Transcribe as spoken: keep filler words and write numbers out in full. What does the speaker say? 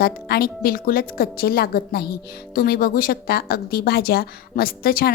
आणि बिलकुलच कच्चे लागत नाही. तुम्ही बघू शकता, अगदी भाज्या मस्त छान.